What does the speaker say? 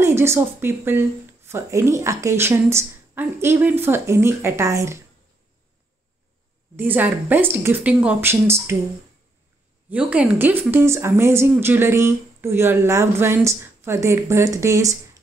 Ages of people, for any occasions and even for any attire. These are best gifting options too. You can gift this amazing jewelry to your loved ones for their birthdays.